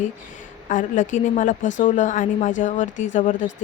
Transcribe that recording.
लकीने मला फसवलं आणि माझ्यावरती जबरदस्ती.